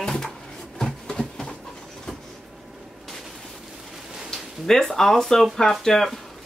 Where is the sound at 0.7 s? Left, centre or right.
Centre.